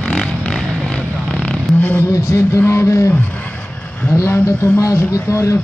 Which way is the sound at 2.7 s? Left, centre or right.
Left.